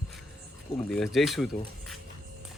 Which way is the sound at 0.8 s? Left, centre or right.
Centre.